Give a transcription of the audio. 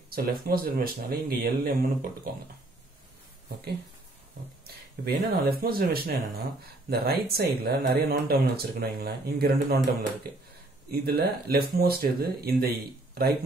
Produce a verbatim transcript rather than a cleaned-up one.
So left most டெரிவேஷனால இங்கே எல்எம்னு போட்டுக்கோங்க. Okay okay இப்போ என்னன்னா left most derivation என்னன்னா, இந்த ரைட் சைடில் நிறைய நான் டெர்மினல்ஸ் இருக்குன்னு வைங்களேன். இங்கே ரெண்டு நான் டெர்மினல் இருக்கு. இதில் லெஃப்ட் மோஸ்ட் எது? இந்த ரைட்.